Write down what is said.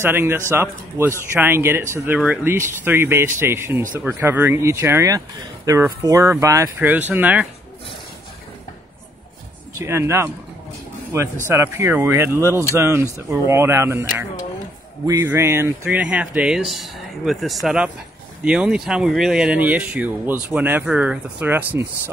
Setting this up was to try and get it so there were at least 3 base stations that were covering each area. There were 4 Vivepros in there. To end up with a setup here where we had little zones that were walled out in there. We ran 3.5 days with this setup. The only time we really had any issue was whenever the fluorescence